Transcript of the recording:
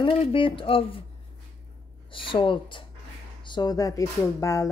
A little bit of salt so that it will balance.